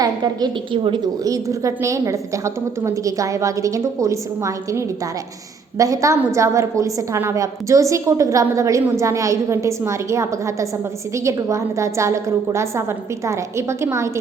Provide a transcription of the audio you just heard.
ಟ್ಯಾಂಕರ್ಗೆ ಡಿಕ್ಕಿ ಹೊಡೆದು ಈ ದುರ್ಘಟನೆ ನಡೆದಿದೆ. 19 ಮಂದಿಗೆ ಗಾಯವಾಗಿದೆ ಎಂದು ಪೊಲೀಸರು ಮಾಹಿತಿ ನೀಡಿದ್ದಾರೆ. ಬೆಹತಾ ಮುಜಾವರ್ ಪೊಲೀಸ್ ಠಾಣಾ ವ್ಯಾಪ್ತಿ ಜೋಸಿಕೋಟ್ ಗ್ರಾಮದ ಬಳಿ ಮುಂಜಾನೆ 5 ಗಂಟೆ ಸುಮಾರಿಗೆ ಅಪಘಾತ ಸಂಭವಿಸಿದೆ. ಎರಡು ವಾಹನದ ಚಾಲಕರು ಕೂಡ ಸಾವನ್ನಪ್ಪಿದ್ದಾರೆ. ಈ ಬಗ್ಗೆ ಮಾಹಿತಿ.